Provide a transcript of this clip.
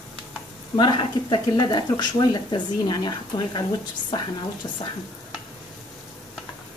ما راح اكتها كلها، بدي اترك شوي للتزيين، يعني احطه هيك على الوجه الصحن، على وجه الصحن.